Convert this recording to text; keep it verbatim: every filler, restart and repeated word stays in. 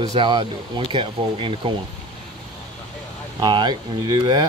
This is how I do it. One capful in the corner. All right, when you do that,